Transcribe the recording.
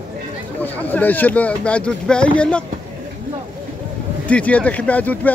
علاش معدود باعية؟ لا ديتي هذاك معدود.